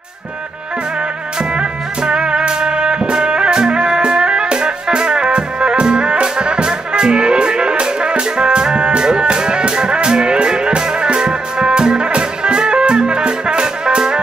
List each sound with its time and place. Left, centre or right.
1.6 s music: right